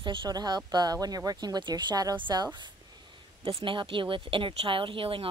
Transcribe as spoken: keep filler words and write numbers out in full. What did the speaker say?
Beneficial to help uh, when you're working with your shadow self. This may help you with inner child healing.